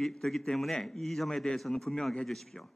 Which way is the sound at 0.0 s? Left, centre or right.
Centre.